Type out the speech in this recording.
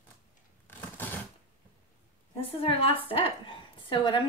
This is our last step. So what I'm